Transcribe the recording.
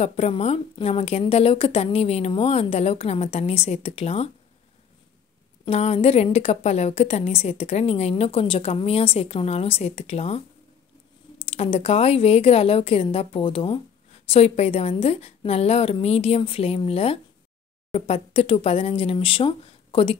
அப்புறமா நமக்கு எந்த அளவுக்கு தண்ணி வேணுமோ அந்த அளவுக்கு நம்ம தண்ணி சேர்த்துக்கலாம். நான் வந்து 2 கப் அளவுக்கு தண்ணி சேர்த்துக்கிறேன். நீங்கள் இன்னும் கொஞ்சம் கம்மியாக சேர்க்கணுன்னாலும் சேர்த்துக்கலாம். அந்த காய் வேகிற அளவுக்கு இருந்தால் போதும். ஸோ இப்போ இதை வந்து நல்லா ஒரு மீடியம் ஃப்ளேமில் ஒரு 10 to 15 நிமிஷம் கொதிக்க.